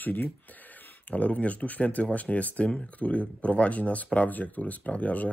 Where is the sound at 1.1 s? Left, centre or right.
Left.